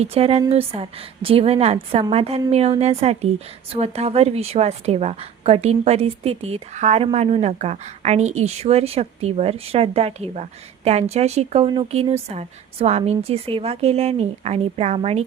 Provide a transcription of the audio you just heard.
विचारांनुसार जीवनात समाधान मिळवण्यासाठी स्वतःवर विश्वास ठेवा, कठीण परिस्थितीत हार मानू नका आणि ईश्वर शक्तीवर श्रद्धा ठेवा. त्यांच्या शिकवणुकीनुसार स्वामींची सेवा केल्याने आणि प्रामाणिक.